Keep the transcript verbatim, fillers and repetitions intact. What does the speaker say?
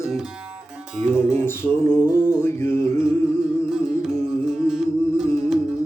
Yolun sonu görünür.